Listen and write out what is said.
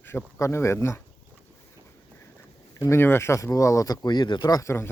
Ще поки не видно. Він мені весь час бувало тако їде трактором.